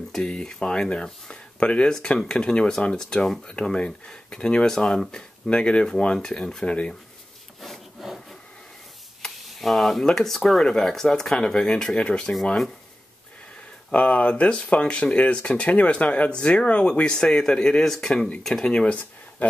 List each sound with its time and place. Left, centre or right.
0.1 s speech: centre
1.9 s speech: centre
7.6 s wood: centre
9.2 s speech: centre
13.9 s speech: left; by 18.7 s centre
18.7 s speech: left